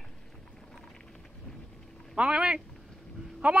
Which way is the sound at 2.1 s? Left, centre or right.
Right.